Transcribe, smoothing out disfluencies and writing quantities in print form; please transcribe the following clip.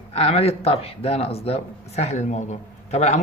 عملية طرح، ده ناقص ده، سهل الموضوع. طب العمود.